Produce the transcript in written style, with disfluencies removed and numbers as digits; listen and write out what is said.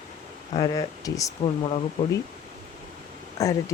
അര ടീസ്പൂൺ മുളക് പൊടി, അര.